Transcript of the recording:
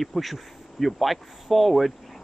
You push your bike forward.